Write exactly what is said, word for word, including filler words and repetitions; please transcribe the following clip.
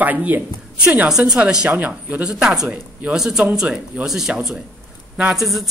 繁衍。雀鸟生出来的小鸟，有的是大嘴，有的是中嘴，有的是小嘴。那这是。